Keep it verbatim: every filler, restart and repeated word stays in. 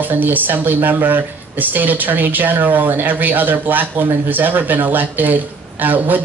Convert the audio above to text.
And the assembly member, the state attorney general, and every other black woman who's ever been elected uh, would.